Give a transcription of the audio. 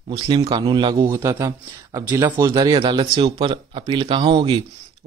मुस्लिम कानून लागू होता था। अब जिला फौजदारी अदालत से ऊपर अपील कहाँ होगी?